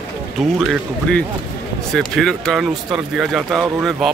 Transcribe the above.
दूर एक कुबरी से फिर टर्न उस तरफ दिया जाता है और उन्हें।